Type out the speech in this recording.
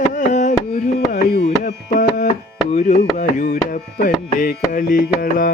ഗുരുവായൂരപ്പ ഗുരുവായൂരപ്പന്റെ കളികളാ.